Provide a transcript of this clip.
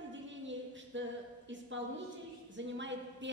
Определении, что исполнитель занимает